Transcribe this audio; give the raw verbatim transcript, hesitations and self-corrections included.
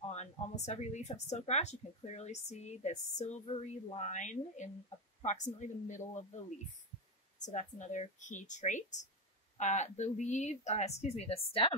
On almost every leaf of stiltgrass, you can clearly see this silvery line in approximately the middle of the leaf. So that's another key trait. Uh, the leaf, uh, excuse me, the stem.